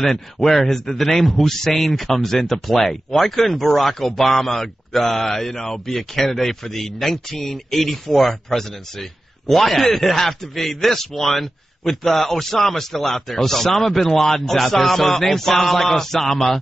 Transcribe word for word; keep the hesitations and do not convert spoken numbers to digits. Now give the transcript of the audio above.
Where his the name Hussein comes into play. Why couldn't Barack Obama, uh, you know, be a candidate for the nineteen eighty-four presidency? Why Yeah. did it have to be this one with uh, Osama still out there? Osama bin Laden's out there, so his name Obama. sounds like Osama.